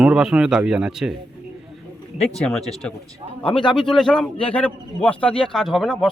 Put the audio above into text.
পুনর্বাসনের দাবি জানাচ্ছে। দেখছি, আমরা চেষ্টা করছি। আমি দাবি তুলেছিলাম যে এখানে বস্তা দিয়ে কাজ হবে না।